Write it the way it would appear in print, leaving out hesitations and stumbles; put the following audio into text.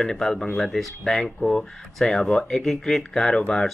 नेपाल बङ्गलादेश ब्याङ्कको चाहिँ अब एकीकृत कारोबार।